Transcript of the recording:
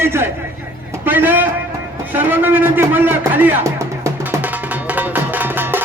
यायचंय. पहिलं सर्वांना विनंती, म्हणलं खाली या.